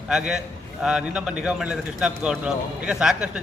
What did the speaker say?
ಹಾಗೆ ಇನ್ನೊಬ್ಬ ನಿಗಮ ಮಂಡಳಿಯ ಕೃಷ್ಣಪ್ಪ ಗೌಡರು, ಈಗ ಸಾಕಷ್ಟು.